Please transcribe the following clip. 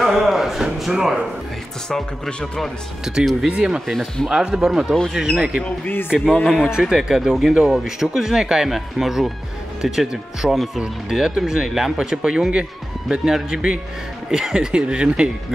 Jo, aš žinojau. Eik tu sau, kaip gražiai atrodys. Tu tai jau viziją matai, nes aš dabar matau, čia, žinai, kaip mano močiutė, kad augindavo viščiukus, žinai, kaime mažų. Tai čia taip šonus uždėtum, žinai, lempą čia pajungi, bet ne RGB. Ir žinai,